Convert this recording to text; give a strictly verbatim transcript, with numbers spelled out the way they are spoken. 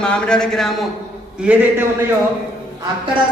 మామిడాడ గ్రామం ఏదైతే ఉన్నాయో అక్కడ.